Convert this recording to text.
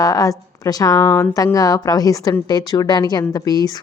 ప్రశాంతంగా ప్రవహిస్తుంటే చూడడానికి ఎంత పీస్ఫుల్.